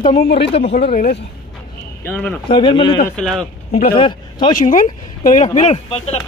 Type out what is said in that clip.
Está muy morrito, mejor lo regreso. ¿Qué onda, hermano? ¿Está bien, hermanito? De este lado. Un placer. ¿Todo chingón? Pero mira, mira. Falta la